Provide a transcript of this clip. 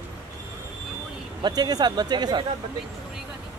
बच्चे के साथ, बच्चे के साथ।